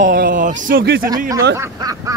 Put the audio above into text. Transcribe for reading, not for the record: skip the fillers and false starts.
Oh, so good to meet you, man.